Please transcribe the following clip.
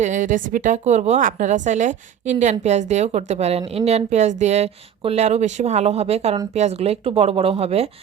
রেসিপিটা করব। আপনারা চাইলে ইন্ডিয়ান পেঁয়াজ দিয়েও করতে পারেন। ইন্ডিয়ান পেঁয়াজ দিয়ে করলে আরও বেশি ভালো হবে, কারণ পেঁয়াজগুলো একটু বড় বড় হবে।